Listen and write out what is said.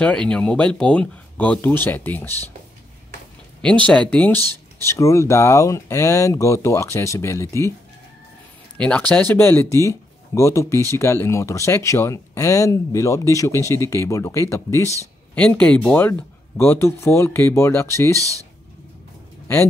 In your mobile phone, go to settings. In settings, scroll down and go to accessibility. In accessibility, go to physical and motor section, and below of this you can see the keyboard. Okay, tap this. In keyboard, go to full keyboard access, and